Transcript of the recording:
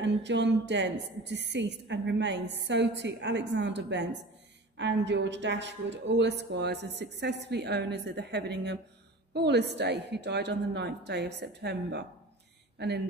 And John Dents, deceased and remains, so to Alexander Bents and George Dashwood, all esquires and successfully owners of the Heveningham Hall estate, who died on the 9th day of September. And in